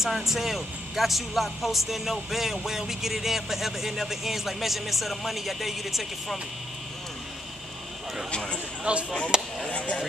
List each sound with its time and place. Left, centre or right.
0.0 s speech: centre
8.3 s speech: centre
8.9 s speech: right
9.7 s speech: left